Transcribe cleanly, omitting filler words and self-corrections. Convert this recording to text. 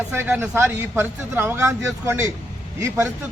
SI గారిని, sir ఈ పరిస్థితిని అవగాహన చేసుకోండి, ఈ పరిస్థితి.